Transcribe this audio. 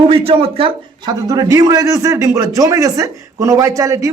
খুবই চমৎকার, সাথে দুটো ডিম রয়ে গেছে, ডিমগুলো জমে গেছে। কোনো ভাই চাইলে ডিম।